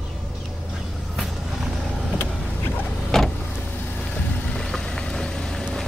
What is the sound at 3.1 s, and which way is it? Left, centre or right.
Vehicle, centre.